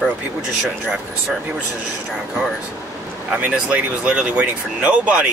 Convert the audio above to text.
Bro, people just shouldn't drive cars. Certain people just shouldn't drive cars. I mean, this lady was literally waiting for nobody.